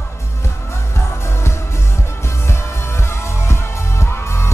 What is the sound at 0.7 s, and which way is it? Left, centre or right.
Music, left.